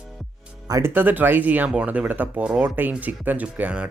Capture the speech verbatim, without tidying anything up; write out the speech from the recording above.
അടുത്തത് ട്രൈ ചെയ്യാൻ പോണത് ഇവിടുത്തെ പൊറോട്ടയും ചിക്കൻ ചുക്കയാണ്.